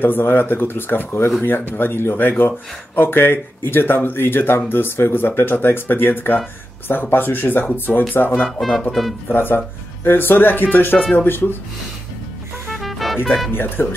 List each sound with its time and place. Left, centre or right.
0.0 s speech: left
8.5 s speech: centre
9.3 s speech: left
12.7 s music: centre
13.5 s speech: left